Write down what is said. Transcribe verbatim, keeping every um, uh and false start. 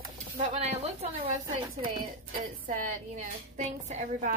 But when I looked on their website today, it, it said, you know, thanks to everybody.